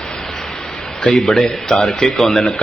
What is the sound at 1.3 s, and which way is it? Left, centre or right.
A man's voice, centre.